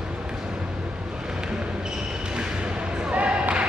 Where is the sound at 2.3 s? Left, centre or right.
Right.